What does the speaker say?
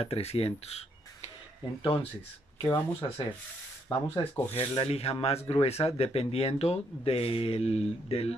300. Entonces, ¿qué vamos a hacer? Vamos a escoger la lija más gruesa dependiendo del